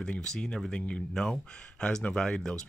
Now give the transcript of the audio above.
Everything you've seen, everything you know has no value to those